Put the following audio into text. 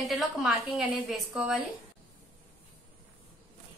సెంటర్లో ఒక మార్కింగ్ అనేది వేసుకోవాలి.